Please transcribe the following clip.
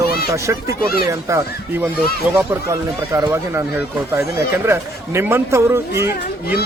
ಶಕ್ತಿ ಕೊಡಲಿ ಅಂತ ಈ ಒಂದು ಯೋಗಾಪುರ ಕಾಲೋನಿ ಪ್ರಕಾರವಾಗಿ ನಾನು ಹೇಳ್ಕೊಳ್ತಾ ಇದ್ದೀನಿ. ಯಾಕೆಂದ್ರೆ ನಿಮ್ಮಂಥವರು ಈ